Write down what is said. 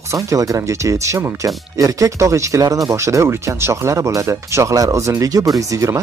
90 kilogramgacha yetishi mumkin. Erkak tog' echkilarini boshida ulkan shoxlari bo'ladi. Shoxlar uzunligi 120.